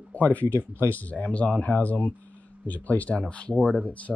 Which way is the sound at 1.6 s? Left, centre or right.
Left.